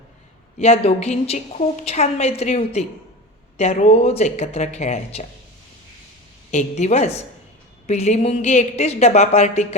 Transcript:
या दोघींची खूप छान मैत्री होती. त्या रोज एकत्र खेळायच्या. एक दिवस पिली मुंगी एकटीच डबा पार्टी.